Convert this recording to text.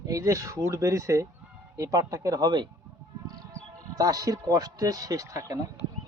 এই যে সুর বেরিয়েছে, এই পাটটাকের হবে? চাষির কষ্টের শেষ থাকে না।